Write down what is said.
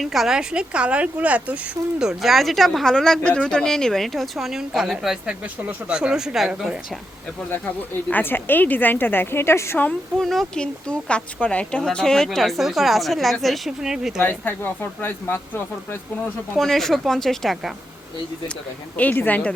Colour, আসলে কালারগুলো এত সুন্দর, যার যেটা ভালো লাগবে দ্রুত নিয়ে নেবেন। এটা হচ্ছে onion colour. Price থাকবে 1600 টাকা। 1600 টাকা করে। আচ্ছা, এরপর দেখাবো এই আচ্ছা, এই ডিজাইনটা দেখেন, এটা সম্পূর্ণ কিন্তু কাজ করা, এটা হচ্ছে টার্সেল করা আছে লাক্সারি শিফনের ভিতরে। প্রাইস থাকবে অফার প্রাইস, মাত্র অফার প্রাইস 1550 টাকা। এই ডিজাইনটা দেখেন, এই ডিজাইনটা।